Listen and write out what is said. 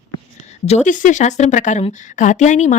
జ్యోతిష్య శాస్త్రం ప్రకారం కాత్యాయని.